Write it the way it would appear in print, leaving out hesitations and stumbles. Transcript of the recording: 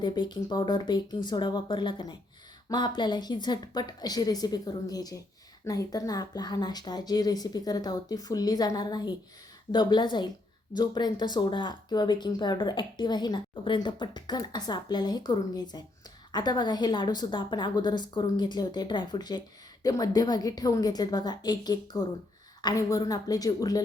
Baking powder, baking सोडा वापरला का नाही? मग आपल्याला ही झटपट अशी रेसिपी करून घ्यायची आहे, नाहीतर ना आपला हा नाश्ता जी रेसिपी करत आहोत ती फुलली जाणार नाही, दबला जाईल. जोपर्यंत सोडा किंवा baking powder active आहे ना तोपर्यंत पटकन असं आपल्याला हे करून घ्यायचं आहे. आता बघा हे लाडूसुद्धा आपण अगोदरच करून घेतले होते ड्रायफ्रूटचे, ते मध्यभागी ठेवून घेतलेत बघा एक एक करून, आणि वरून आपले जे उरलेले.